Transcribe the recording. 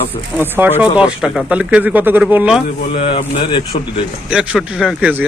610 টাকা। তাহলে কেজি কত করে বললো? বলে আপনার 61 টাকা। 61 টাকা কেজি।